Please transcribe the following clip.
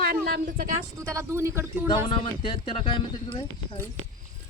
लांबलचक असतो, त्याला दोन्हीकडे तोंड ती दवना असतं. म्हणतात त्याला, काय म्हणतात की बाई?